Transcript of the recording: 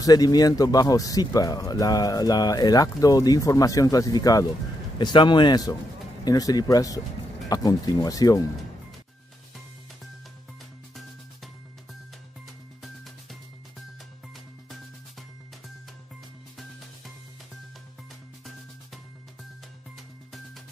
Procedimiento bajo CIPA, el acto de información clasificado. Estamos en eso. Inner City Press a continuación.